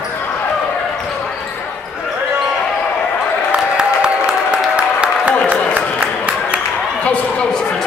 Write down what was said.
Corey Johnson, coast to coast for